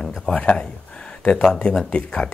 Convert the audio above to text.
มันก็พอได้อยู่แต่ตอนที่มันติดขัด